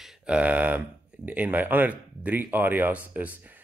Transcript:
En my ander drie areas is